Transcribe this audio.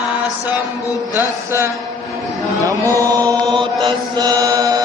Sambuddhassa. Namo tassa.